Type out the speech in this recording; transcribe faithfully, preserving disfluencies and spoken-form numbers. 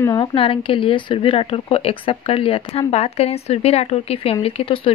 मोहक नारंग के लिए सुरभि राठौर को एक्सेप्ट कर लिया था। हम बात करें सुरभि राठौर की फैमिली की तो।